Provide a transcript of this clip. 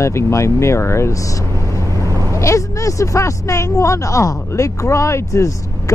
Observing my mirrors. Isn't this a fascinating one? Oh, Luke Rides has